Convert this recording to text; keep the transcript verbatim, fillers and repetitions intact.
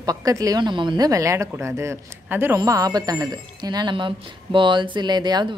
பக்கத்துலேயும் நம்ம வந்து விளையாடக்கூடாது. அது ரொம்ப ஆபத்தானது. ஏன்னா நம்ம பால்ஸ் இல்லை எதையாவது.